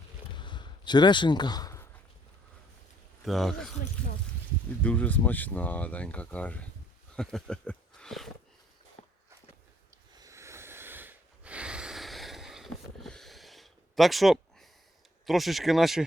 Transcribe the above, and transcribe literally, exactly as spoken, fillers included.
Черешенька. Так. Дуже смачно. І дуже смачна, Данька каже. Так що трошечки наші.